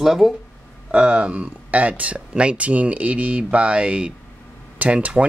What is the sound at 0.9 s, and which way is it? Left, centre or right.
Speech, right.